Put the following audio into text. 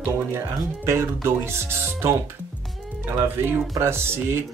Tônia, a Ampero 2 Stomp. Ela veio para ser